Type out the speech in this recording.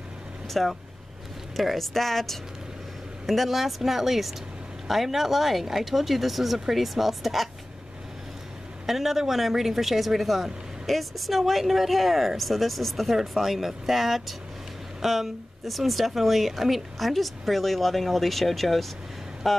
So there is that. And then last but not least, I am not lying. I told you this was a pretty small stack. And another one I'm reading for Shay's Readathon is Snow White and the Red Hare. So this is the third volume of that. This one's definitely, I mean, I'm just really loving all these shoujos.